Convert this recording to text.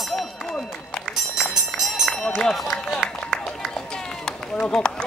Mattias. Bra, Jakob.